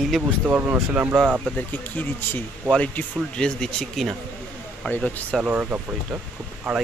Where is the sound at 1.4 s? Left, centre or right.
Left.